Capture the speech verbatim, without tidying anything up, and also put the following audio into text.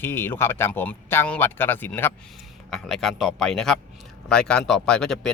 ที่ลูกค้าประจำผมจังหวัดกาฬสินธุ์นะครับ อ่ะรายการต่อไปนะครับ รายการต่อไปก็จะเป็น